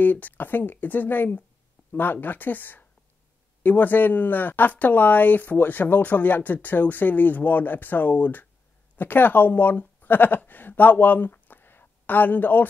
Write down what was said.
I think, is his name Mark Gattis? He was in Afterlife, which I've also reacted to, series 1, episode, the care home one, that one. And also